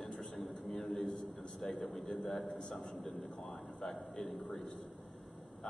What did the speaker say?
Interesting, in the communities in the state that we did that, consumption didn't decline. In fact, it increased.